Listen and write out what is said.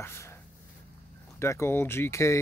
Deckel GK